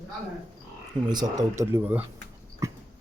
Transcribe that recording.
ही म्हैस आत्ता उतरली बघा.